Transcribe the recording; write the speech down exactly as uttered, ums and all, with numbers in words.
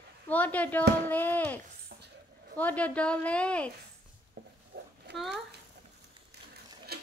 What the door legs? What the door legs? Huh?